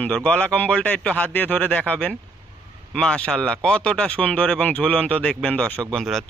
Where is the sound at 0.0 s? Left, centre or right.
Left.